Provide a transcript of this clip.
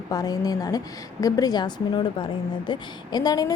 പറയുന്നതെന്നാണ് ഗബ്രി ജാസ്മിനോട് പറയുന്നത്. എന്താണെങ്കിലും.